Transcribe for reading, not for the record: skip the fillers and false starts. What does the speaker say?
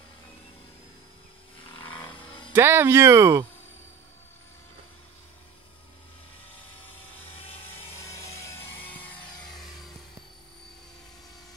Damn you!